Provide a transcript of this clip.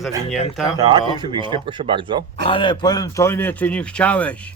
Zawinięta. Tak, oczywiście, proszę bardzo. Ale powiem tobie, ty nie chciałeś.